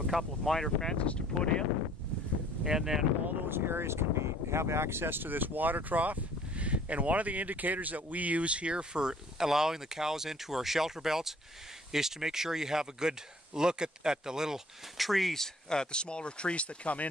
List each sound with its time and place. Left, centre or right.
0.0 s speech: centre
2.6 s speech: centre
3.4 s speech: right; by 14.6 s centre
15.0 s speech: centre; by 17.1 s left